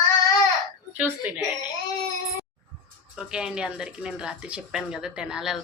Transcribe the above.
చూస్తున్నాయండి. Okay అండి, అందరికీ నేను రాత్రి చెప్పాను కదా తెనాలి.